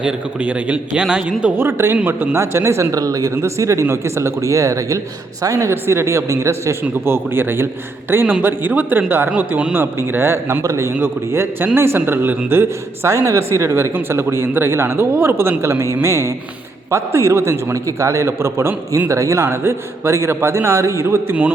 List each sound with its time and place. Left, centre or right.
0.0 s speech: centre
1.5 s a man's voice: right
2.9 s speech: right
3.3 s speech: right
5.7 s a man's voice: right